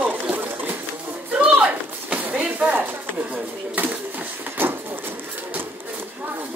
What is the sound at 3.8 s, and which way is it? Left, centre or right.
Sewing machine, right.